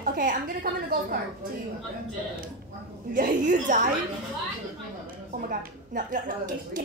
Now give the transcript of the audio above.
Okay, I'm gonna come in a golf cart to you. I'm dead. Yeah, you died? Oh my god. No, no, no. Give me.